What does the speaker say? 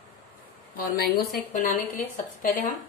और mango shake बनाने के लिए सबसे पहले हम